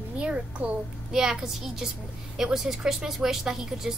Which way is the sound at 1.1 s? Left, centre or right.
Centre.